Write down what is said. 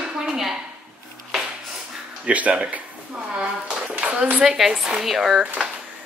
Pointing at? Your stomach. Aww. So this is it, guys. We are